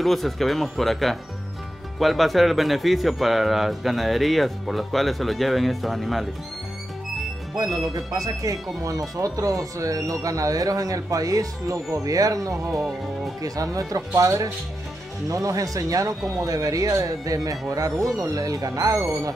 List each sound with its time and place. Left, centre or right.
0.0 s speech: centre
7.5 s speech: right